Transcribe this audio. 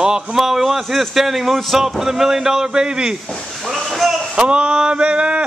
Oh, come on, we want to see the standing moonsault for the Million Dollar Baby. Come on, baby.